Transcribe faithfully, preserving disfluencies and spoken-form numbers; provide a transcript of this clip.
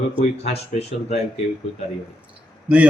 હવે કોઈ ખાસ સ્પેશિયલ ડ્રાઈવ કે એવી કોઈ કાર્યવાહી? નહીં.